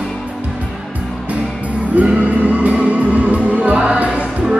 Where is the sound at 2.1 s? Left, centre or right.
Right.